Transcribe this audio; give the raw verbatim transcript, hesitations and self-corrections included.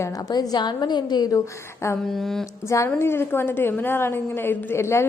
അപ്പോൾ ജാൻമണി എന്ത് ചെയ്തു? ജാൻമണി അടുക്ക് വന്നിട്ട് യമുന റാണി ഇങ്ങനെ എല്ലാവരും.